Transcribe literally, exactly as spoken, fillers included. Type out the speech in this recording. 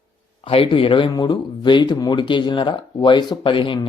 Height ఇరవై మూడు, wait మూడు కేజీలన్నర, వయసు పదిహేను.